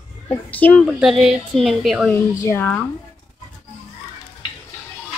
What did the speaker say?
Bakayım, burada Rarity'nin bir oyuncağı.